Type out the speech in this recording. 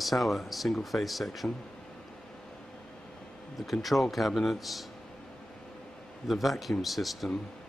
Sauer single-phase section, the control cabinets, the vacuum system,